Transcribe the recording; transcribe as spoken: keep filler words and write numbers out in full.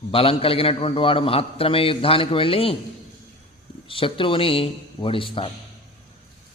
బలం కలిగినటువంటి వాడు మాత్రమే యుద్ధానికి వెళ్ళి శత్రువుని ఓడిస్తాడు.